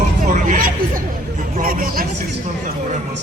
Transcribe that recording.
Don't forget, you promised me 6 months, I'm going to.